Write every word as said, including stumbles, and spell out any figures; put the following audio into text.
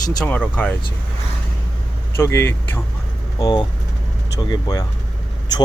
신청하러 가야지. 저기 경, 어 저기 뭐야.